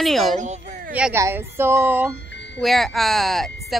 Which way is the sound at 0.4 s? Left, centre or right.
Right.